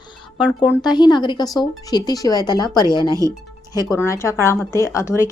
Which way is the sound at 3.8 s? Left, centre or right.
Centre.